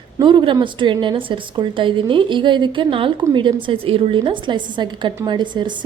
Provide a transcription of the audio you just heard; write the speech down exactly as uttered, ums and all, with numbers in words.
ನೂರು ಗ್ರಾಮಷ್ಟು ಎಣ್ಣೆನ ಸೇರಿಸ್ಕೊಳ್ತಾ ಇದ್ದೀನಿ. ಈಗ ಇದಕ್ಕೆ ನಾಲ್ಕು ಮೀಡಿಯಂ ಸೈಜ್ ಈರುಳ್ಳಿನ ಸ್ಲೈಸಸ್ ಆಗಿ ಕಟ್ ಮಾಡಿ ಸೇರಿಸಿ.